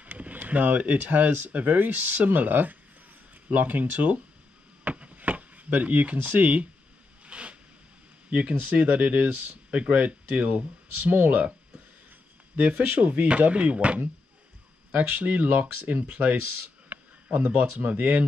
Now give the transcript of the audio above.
Now it has a very similar locking tool, but you can see that it is a great deal smaller. The official VW one actually locks in place on the bottom of the